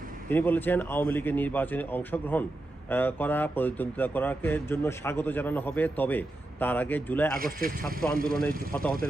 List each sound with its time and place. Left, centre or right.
0.3 s speech: centre
7.3 s speech: right
8.7 s speech: centre